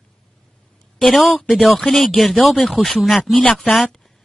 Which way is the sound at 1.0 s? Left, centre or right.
Centre.